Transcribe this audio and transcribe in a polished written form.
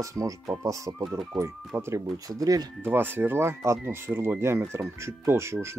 Может попасться под рукой. Потребуется дрель, два сверла, одно сверло диаметром чуть толще.